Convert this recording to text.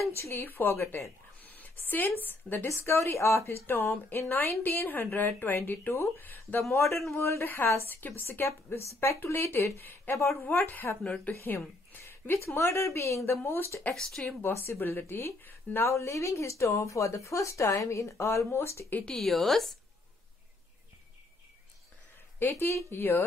Essentially forgotten. Since the discovery of his tomb in 1922, the modern world has speculated about what happened to him, with murder being the most extreme possibility. Now leaving his tomb for the first time in almost 80 years.